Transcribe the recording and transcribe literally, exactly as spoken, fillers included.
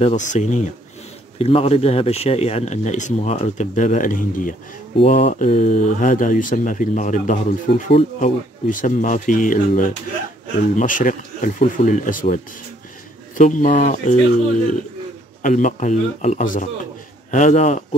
الصينية. في المغرب ذهب شائعا أن اسمها الكبابة الهندية، وهذا يسمى في المغرب ظهر الفلفل، أو يسمى في المشرق الفلفل الأسود. ثم المقل الأزرق. هذا.